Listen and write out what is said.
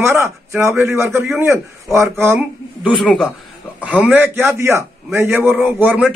हमारा Chenab valley worker union और काम दूसरों का। हमें क्या दिया, मैं ये बोल रहा हूँ, गवर्नमेंट।